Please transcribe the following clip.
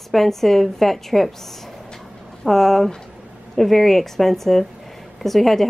Expensive vet trips, very expensive, because we had to